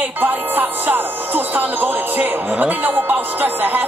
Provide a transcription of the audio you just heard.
Everybody top shotter, so it's time to go to jail. What they know about stress, a half.